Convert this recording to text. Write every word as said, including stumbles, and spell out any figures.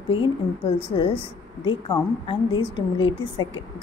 Pain impulses, they come and they stimulate the second.